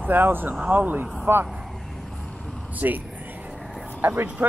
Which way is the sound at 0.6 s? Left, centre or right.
Right.